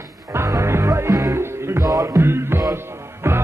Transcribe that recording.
Allah be praised. In God we trust.